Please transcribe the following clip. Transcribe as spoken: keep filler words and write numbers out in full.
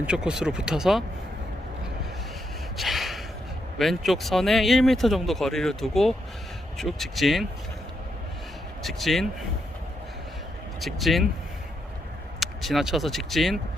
왼쪽 코스로 붙어서, 자, 왼쪽 선에 일 미터 정도 거리를 두고 쭉 직진, 직진, 직진, 지나쳐서 직진.